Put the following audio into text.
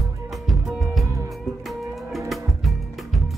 (no speech)